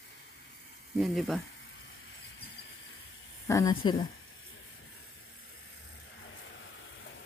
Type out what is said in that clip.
Yan, di ba? Sana sila.